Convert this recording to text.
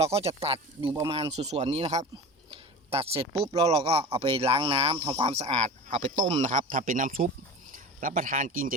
เราก็จะตัดอยู่ประมาณส่วนๆนี้นะครับ ตัดเสร็จปุ๊บแล้วเราก็เอาไปล้างน้ำทำความสะอาดเอาไปต้มนะครับทำเป็นน้ำซุป รับประทานกินจะ